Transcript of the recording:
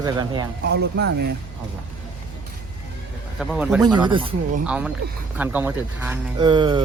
ไปบ้านแพง เอารถมาไง เอาบ่แต่พอคน ผมไม่อยู่แต่สูง เอามันคันกองมาถึงทางไง เออ